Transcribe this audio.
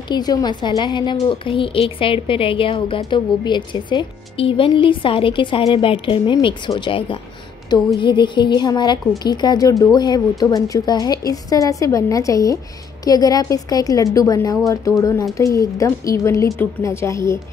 कि जो मसाला है ना वो कहीं एक साइड पे रह गया होगा तो वो भी अच्छे से इवनली सारे के सारे बैटर में मिक्स हो जाएगा। तो ये देखिए, ये हमारा कुकी का जो डो है वो तो बन चुका है। इस तरह से बनना चाहिए कि अगर आप इसका एक लड्डू बनाओ और तोड़ो ना तो ये एकदम इवनली टूटना चाहिए।